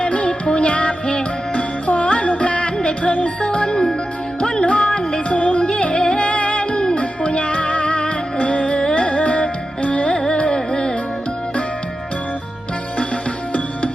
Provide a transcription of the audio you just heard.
มีปู่ย่าแผ่ ขอลูกหลานได้เพิ่งซน คนฮ้อนได้ซุ่มเย็น ปู่ย่าเอ๋ย